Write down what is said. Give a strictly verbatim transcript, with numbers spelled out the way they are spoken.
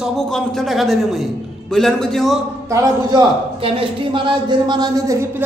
ସବୁ କନସେପ୍ଟ ଏକା ଦେମି ମୁଇଁ, ବୁଝିଲନି? ବୁଝି ହୋ? ତାହେଲେ ବୁଝ, କେମିଷ୍ଟ୍ରି ମାନେ ଯେନ୍ ମାନେ ନି ଦେଖି ପିଲା।